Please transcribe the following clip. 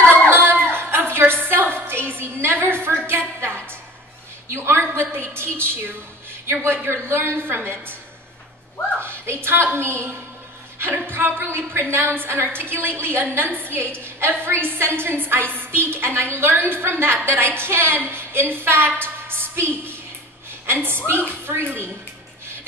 The love of yourself, Daisy. Never forget that. You aren't what they teach you. You're what you learn from it. They taught me how to properly pronounce and articulately enunciate every sentence I speak, and I learned from that that I can, in fact, speak, and speak freely.